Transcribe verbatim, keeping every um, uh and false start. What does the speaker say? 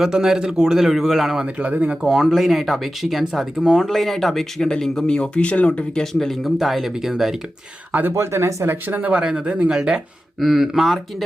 ഇരുപത്തൊന്നായിരത്തിൽ കൂടുതൽ ഒഴിവുകളാണ് വന്നിട്ടുള്ളത്. നിങ്ങൾക്ക് ഓൺലൈനായിട്ട് അപേക്ഷിക്കാൻ സാധിക്കും. ഓൺലൈനായിട്ട് അപേക്ഷിക്കേണ്ട ലിങ്കും ഈ ഒഫീഷ്യൽ നോട്ടിഫിക്കേഷന്റെ ലിങ്കും താഴെ ലഭിക്കുന്നതായിരിക്കും. അതുപോലെ തന്നെ സെലക്ഷൻ എന്ന് പറയുന്നത് നിങ്ങളുടെ മാർക്കിന്റെ.